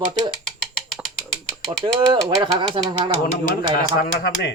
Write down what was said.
ปอเตอร์ ปอเตอร์ ไว้นะครับ ข้างๆ ข้างๆ โอ้ น้ำมันขาสั่นแล้วครับนี่